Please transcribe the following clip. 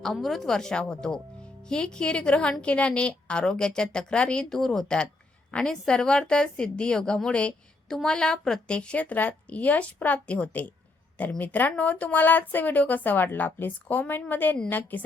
अमृत वर्षाव होतो. ही खीर ग्रहण केल्याने आरोग्याच्या तक्रारी दूर होतात आणि सर्वार्थ सिद्धी योगामुळे तुम्हाला प्रत्येक क्षेत्रात यश प्राप्ती होते. तर मित्रांनो, तुम्हाला आजचा व्हिडिओ कसा वाटला प्लीज कॉमेंटमध्ये नक्की.